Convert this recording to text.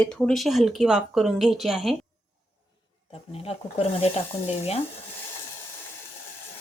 थोडीशी हलकी वाफ करून घ्यायची आहे. तर आपण याला कुकरमध्ये टाकून देऊया.